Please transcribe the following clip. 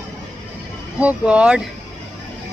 हो गॉड.